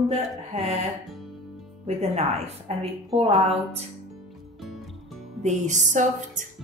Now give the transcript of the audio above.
The hair with a knife and we pull out the soft